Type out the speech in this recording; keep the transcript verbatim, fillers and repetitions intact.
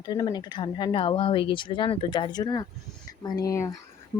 মানে একটা ঠান্ডা ঠান্ডা আবহাওয়া হয়ে গিয়েছিলো, জানো তো, যার জন্য না মানে।